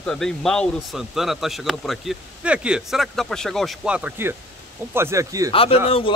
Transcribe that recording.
Também Mauro Santana tá chegando por aqui. Vem aqui, será que dá para chegar aos quatro aqui? Vamos fazer aqui. Abre na angular.